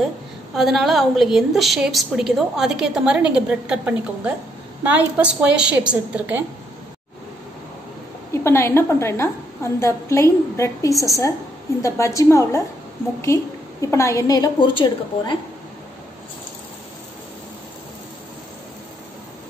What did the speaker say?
அதனால் அவங்களுக்கு எந்த ஷேப்ஸ் பிடிக்குதோ அதுக்கேற்ற மாதிரி நீங்கள் பிரெட் கட் பண்ணிக்கோங்க. நான் இப்போ ஸ்கொயர் ஷேப்ஸ் எடுத்திருக்கேன். இப்போ நான் என்ன பண்ணுறேன்னா அந்த பிளெயின் பிரெட் பீசஸை இந்த பஜ்ஜி மாவில் முக்கி இப்போ நான் எண்ணெயில் பொரிச்சு எடுக்க போகிறேன்.